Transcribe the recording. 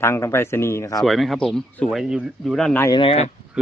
ทางไปรษณีย์นะครับ สวยไหมครับผม สวยอยู่ด้านในนะครับ